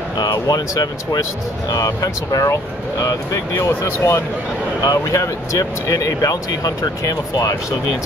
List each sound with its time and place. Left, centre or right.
0.2 s speech: left